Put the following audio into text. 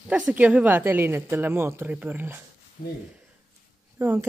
Tässäkin on hyvä teline tällä moottoripyörällä. Niin. Tuo on.